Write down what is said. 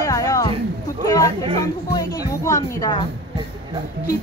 하여 국회와 대선 후보에게 요구합니다.